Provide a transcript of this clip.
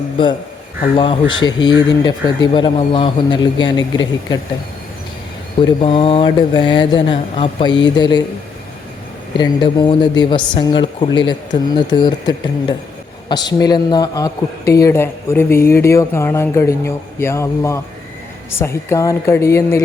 റബ്ബ് അള്ളാഹു ഷഹീദിന്റെ പ്രതിഫലം അള്ളാഹു നൽകി അനുഗ്രഹിക്കട്ടെ. ഒരുപാട് വേദന ആ പൈതൽ 2-3 ദിവസങ്ങൾക്കുള്ളിൽ തിന്ന് തീർത്തിട്ടുണ്ട്. അഷ്മിൽ എന്ന ആ കുട്ടിയുടെ ഒരു വീഡിയോ കാണാൻ കഴിഞ്ഞു. യാ അല്ലാ, സഹിക്കാൻ കഴിയുന്നില്ല.